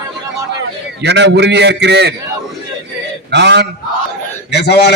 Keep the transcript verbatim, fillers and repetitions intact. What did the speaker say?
என உறுதியேற்கிறேன். நான் நெசவாளர்.